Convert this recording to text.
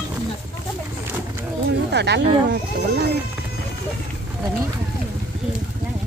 Tao đã luôn.